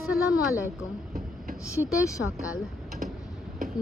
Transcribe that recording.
আসসালামু আলাইকুম। শীতের সকাল।